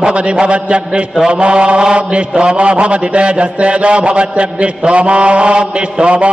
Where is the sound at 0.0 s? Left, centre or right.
Right.